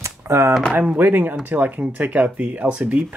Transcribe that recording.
I'm waiting until I can take out the LCD